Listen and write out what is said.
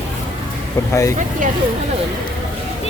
คนไทย เกียร์ถุงเถลิง